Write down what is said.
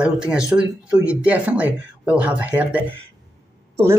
Lilting is, so you definitely will have heard it.